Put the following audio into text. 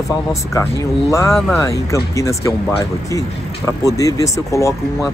Levar o nosso carrinho lá em Campinas, que é um bairro aqui, para poder ver se eu coloco uma